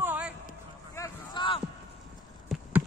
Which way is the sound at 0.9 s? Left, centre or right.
Centre.